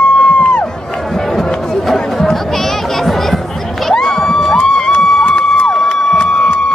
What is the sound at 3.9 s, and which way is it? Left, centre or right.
Crowd, centre.